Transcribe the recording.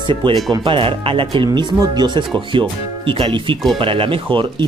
Se puede comparar a la que el mismo Dios escogió y calificó para la mejor y